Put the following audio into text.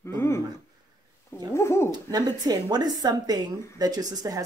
Boom. Yeah. Number 10, what is something that your sister has